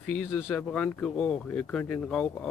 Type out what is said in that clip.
Fiesester Brandgeruch. Ihr könnt den Rauch